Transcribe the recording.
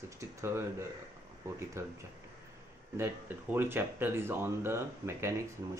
63rd, 43rd chapter. That whole chapter is on the mechanics and